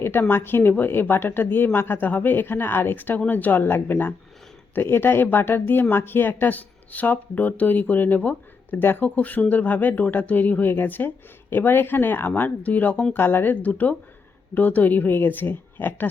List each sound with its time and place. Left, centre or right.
0.0 s speech: left